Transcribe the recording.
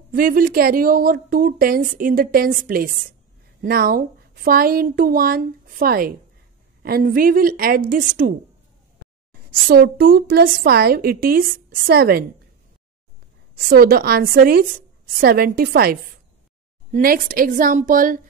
We will carry over 2 tens in the tens place. Now 5 into 1, 5. And we will add this 2. So 2 plus 5, it is 7. So the answer is 75. Next example,